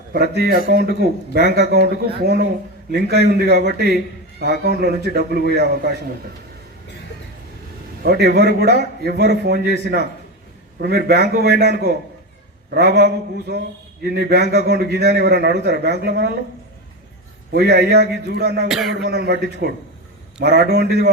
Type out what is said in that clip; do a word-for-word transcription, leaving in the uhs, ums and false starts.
ప్రతి అకౌంట్కు, బ్యాంక్ అకౌంట్కు ఫోను లింక్ అయి ఉంది కాబట్టి ఆ అకౌంట్లో నుంచి డబ్బులు పోయే అవకాశం ఉంటుంది. కాబట్టి ఎవరు కూడా ఎవరు ఫోన్ చేసినా, ఇప్పుడు మీరు బ్యాంకు పోయినా అనుకో, రా బాబు కూసో, ఈ నీ బ్యాంక్ అకౌంట్ గిది అని ఎవరైనా అడుగుతారా బ్యాంకులో మనల్ని? పోయి అయ్యా గి చూడు అన్నా కూడా వాడు మనల్ని పట్టించుకోడు. మరి అటువంటిది.